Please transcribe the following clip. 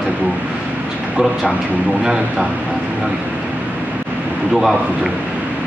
부끄럽지 않게 운동을 해야겠다라는 생각이 듭니다. 무도가 분들.